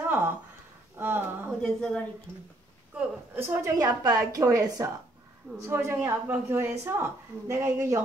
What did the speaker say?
어디서 가르쳐? 그 소정이 아빠 교회에서, 소정이 아빠 교회에서 내가 이거.